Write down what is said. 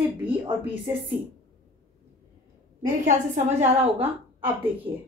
B और B से सी। मेरे ख्याल से समझ आ रहा होगा। अब देखिए।